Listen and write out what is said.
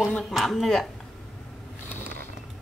Nước mắm nữa.